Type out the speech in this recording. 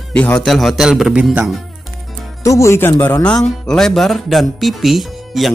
di hotel-hotel berbintang. Tubuh ikan baronang lebar dan pipih yang